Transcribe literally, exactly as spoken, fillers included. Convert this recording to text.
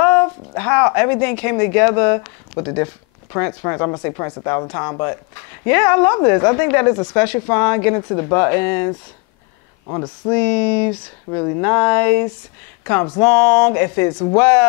Love how everything came together with the different prints, prints. I'm gonna say prints a thousand times, but yeah, I love this. I think that is a special find. Getting to the buttons on the sleeves, really nice. Comes long, it fits well.